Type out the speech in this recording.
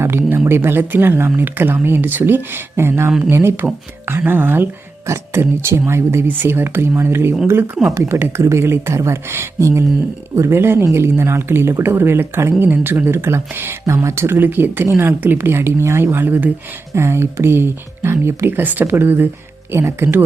அப்படின்னு நம்முடைய பலத்தினால் நாம் நிற்கலாமே என்று சொல்லி நாம் நினைப்போம். ஆனால் கர்த்தர் நிச்சயமாய் உதவி செய்வார். பிரியமானவர்களே, உங்களுக்கும் அப்படிப்பட்ட கிருபைகளை தருவார். நீங்கள் ஒருவேளை இந்த நாட்களில் கூட ஒருவேளை கலங்கி நின்று கொண்டு இருக்கலாம். நாம் மற்றவர்களுக்கு எத்தனை நாட்கள் இப்படி அடிமையாய் வாழ்வது, இப்படி நாம் எப்படி கஷ்டப்படுவது, எனக்கென்று.